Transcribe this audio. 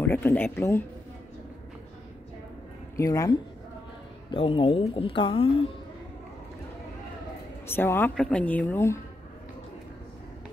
Rất là đẹp luôn, nhiều lắm. Đồ ngủ cũng có, sale off rất là nhiều luôn.